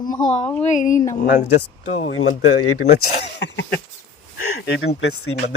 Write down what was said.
బాబోయ్, నేను నాకు జస్ట్ ఈ మధ్య 18 వచ్చింది. 18+ ఈ మధ్య.